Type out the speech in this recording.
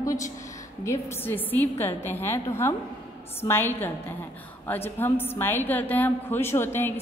कुछ gifts receive करते हैं तो हम स्माइल करते हैं, और जब हम स्माइल करते हैं, हम खुश होते हैं।